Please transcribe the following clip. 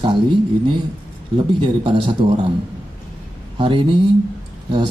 Kali ini lebih daripada satu orang. Hari ini.